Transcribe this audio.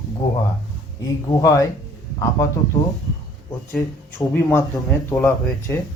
গুহা। এই গুহায় আপাতত হচ্ছে ছবির মাধ্যমে তোলা হয়েছে।